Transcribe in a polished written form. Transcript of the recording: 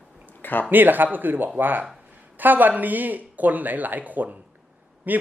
ครับ นี่แหละครับก็คือบอกว่า ถ้าวันนี้คนหลาย ๆ คน มี